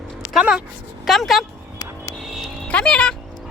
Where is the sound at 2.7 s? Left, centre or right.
Centre.